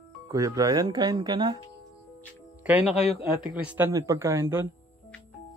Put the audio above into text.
Kuya Brian, kain ka na. Kain na kayo, Ate Crystal, may pagkain doon.